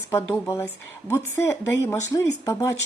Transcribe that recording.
Сподобалось, бо це дає можливість побачити.